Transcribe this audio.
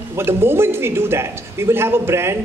But the moment we do that, we will have a brand.